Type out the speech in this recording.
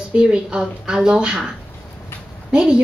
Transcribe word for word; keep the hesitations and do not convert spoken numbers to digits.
Spirit of aloha. Maybe you.